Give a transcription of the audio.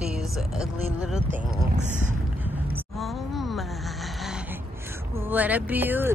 These ugly little things. Oh my, what a beauty.